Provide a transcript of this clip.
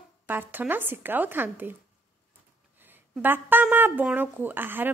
ପ୍ରାର୍ଥନା ଶିଖାଉଥାନ୍ତି। ବାପା ମା ବଣକୁ ଆହାର।